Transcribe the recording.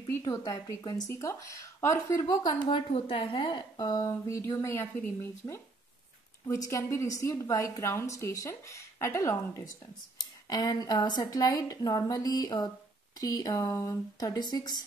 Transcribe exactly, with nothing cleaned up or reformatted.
Repeat होता है frequency का और फिर वो कन्वर्ट होता है वीडियो में या फिर इमेज में, which can be received by ground station at a long distance. And uh, satellite normally uh, three uh, thirty-six.